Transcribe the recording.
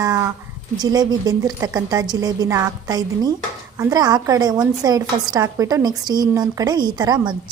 ಜಿಲೇಬಿ ಬೆಂದಿರ್ತಕ್ಕಂಥ ಜಿಲೇಬಿನ ಹಾಕ್ತಾಯಿದ್ದೀನಿ. ಅಂದರೆ ಆ ಕಡೆ ಒಂದು ಸೈಡ್ ಫಸ್ಟ್ ಹಾಕ್ಬಿಟ್ಟು ನೆಕ್ಸ್ಟ್ ಇನ್ನೊಂದು ಕಡೆ ಈ ಥರ.